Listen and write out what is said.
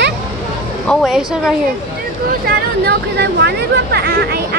Oh wait, it says right here. I don't know because I wanted one, but I